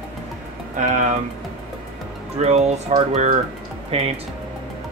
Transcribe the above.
Drills, hardware, paint.